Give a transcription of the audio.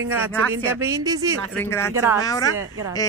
Ringrazio Linda Brindisi, ringrazio Maura. Grazie.